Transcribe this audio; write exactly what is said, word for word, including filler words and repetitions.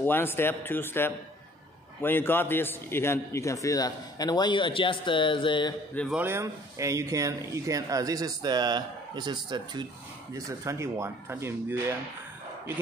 One step, two step. When you got this, you can you can feel that. And when you adjust the the, the volume, and you can you can uh, this is the this is the two this is the twenty-one twenty million.